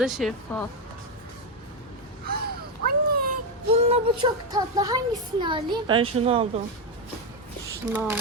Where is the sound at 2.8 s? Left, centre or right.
Right.